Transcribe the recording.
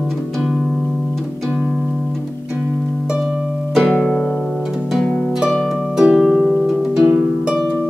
(no speech)